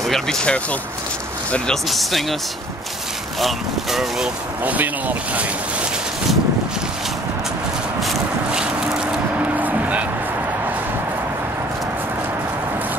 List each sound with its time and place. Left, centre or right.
0.1 s speech: centre
1.9 s speech: centre
3.3 s speech: centre
4.6 s speech: centre
8.5 s vehicle: centre
9.6 s music: right